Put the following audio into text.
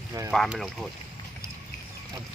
ฟ้าไม่ลงโทษ